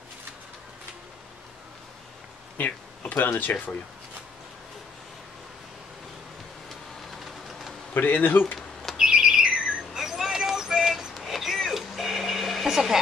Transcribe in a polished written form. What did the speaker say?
Here, I'll put it on the chair for you. Put it in the hoop. I'm wide open. Two. That's okay.